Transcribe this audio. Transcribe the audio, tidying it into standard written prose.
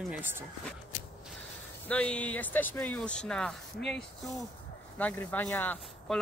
Miejscu. No i jesteśmy już na miejscu nagrywania.